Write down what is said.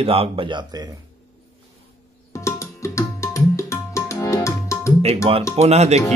राग बजाते हैं। एक बार पुनः देखिए।